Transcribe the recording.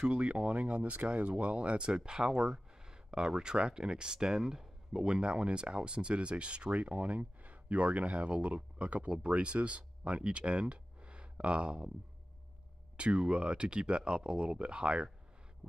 Thule awning on this guy as well. That's a power retract and extend, but when that one is out, since it is a straight awning, you are going to have a couple of braces on each end to keep that up a little bit higher.